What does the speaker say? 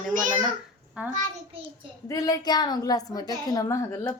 मला ना हा? दिलंय की आणून ग्लास मध्ये ना महाग लप.